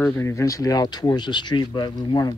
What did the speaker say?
And eventually out towards the street, but we want to